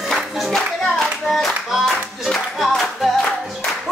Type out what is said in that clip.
Risos, gargalhadas, faz desgarradas.